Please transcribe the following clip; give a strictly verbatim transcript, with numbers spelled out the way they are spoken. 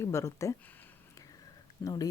ಬರುತ್ತೆ ನೋಡಿ.